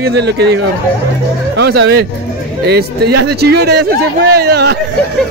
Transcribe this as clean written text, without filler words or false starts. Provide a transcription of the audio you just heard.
Fíjense lo que dijo. Vamos a ver. Ya se chivió, ya se fue. Ya.